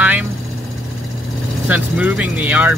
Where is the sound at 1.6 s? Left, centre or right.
Centre.